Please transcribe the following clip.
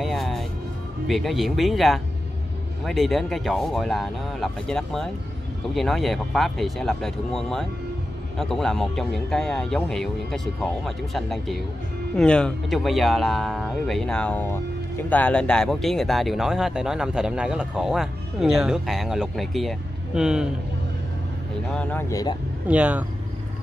Việc nó diễn biến ra mới đi đến cái chỗ gọi là nó lập lại trái đất mới. Cũng như nói về Phật pháp thì sẽ lập đời thượng quân mới. Nó cũng là một trong những cái dấu hiệu, những cái sự khổ mà chúng sanh đang chịu. Nói chung bây giờ là quý vị nào chúng ta lên đài báo chí người ta đều nói hết, tại nói năm thời năm nay rất là khổ ha. Nước hạn rồi lụt này kia. Thì nó vậy đó.